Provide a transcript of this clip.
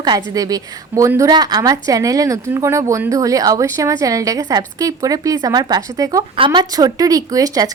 কাজে দেবে। বন্ধুরা, আমার চ্যানেলে নতুন কোনো বন্ধু হলে অবশ্যই আমার চ্যানেলটাকে সাবস্ক্রাইব করে প্লিজ আমার পাশে থেকো। আমার ছোট্ট রিকোয়েস্ট।